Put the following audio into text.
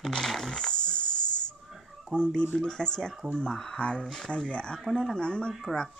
Mais. Kung bibili kasi ako, mahal. Kaya ako na lang ang mag-crack.